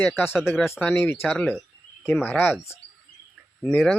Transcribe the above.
एका सदग्रस्तांनी विचारलं की महाराज,